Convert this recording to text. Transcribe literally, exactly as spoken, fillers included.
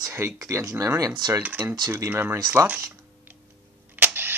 Take the engine memory and insert it into the memory slot.